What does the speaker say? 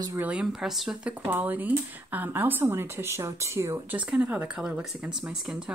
Was really impressed with the quality. I also wanted to show too just kind of how the color looks against my skin tone.